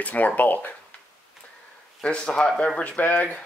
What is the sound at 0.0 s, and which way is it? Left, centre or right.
Speech, left.